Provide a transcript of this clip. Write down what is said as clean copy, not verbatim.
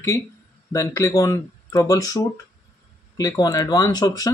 Key, then click on troubleshoot, click on advanced option.